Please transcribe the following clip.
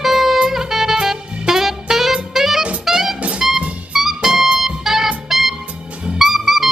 (no speech)